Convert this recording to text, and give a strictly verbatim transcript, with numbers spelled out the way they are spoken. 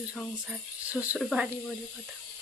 সংসার, শ্বশুর বাড়ি বলে কথা।